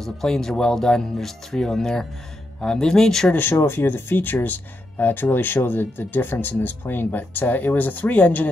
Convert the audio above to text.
The planes are well done. There's three of them there. They've made sure to show a few of the features to really show the difference in this plane, but it was a three-engine.